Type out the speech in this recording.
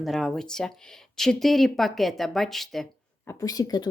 Нравится. Чотири пакета, бачите? А посіки тут.